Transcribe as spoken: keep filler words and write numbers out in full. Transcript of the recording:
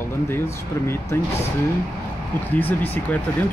Holandeses permitem que se utilize a bicicleta dentro.